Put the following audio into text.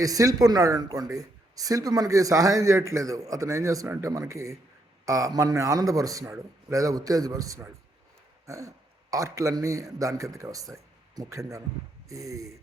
శిల్పి ఉన్నాడు అనుకోండి, శిల్పి మనకి సహాయం చేయట్లేదు. అతను ఏం చేస్తున్నాడంటే మనకి మనల్ని ఆనందపరుస్తున్నాడు లేదా ఉత్తేజపరుస్తున్నాడు. ఆర్ట్లన్నీ దాని కిందకే వస్తాయి. ముఖ్యంగాను ఈ.